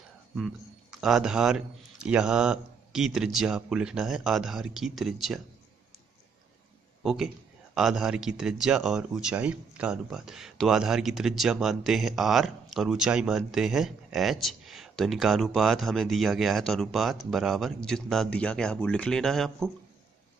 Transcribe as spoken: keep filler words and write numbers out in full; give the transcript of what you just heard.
आधार यहाँ की त्रिज्या आपको लिखना है, आधार की त्रिज्या, ओके, आधार की त्रिज्या और ऊंचाई का अनुपात। तो आधार की त्रिज्या मानते हैं आर और ऊंचाई मानते हैं एच, तो इनका अनुपात हमें दिया गया है, तो अनुपात बराबर जितना दिया गया है वो लिख लेना है आपको।